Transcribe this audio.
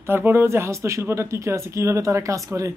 তারপরেও যে হস্তশিল্পটা টিকে আছে, কিভাবে তারা কাজ করে।